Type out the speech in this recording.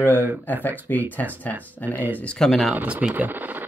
FXB test test, and it's coming out of the speaker.